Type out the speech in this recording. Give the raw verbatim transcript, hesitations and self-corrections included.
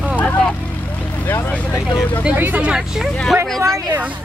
Okay. Thank you. Thank you so much. Wait, who are you?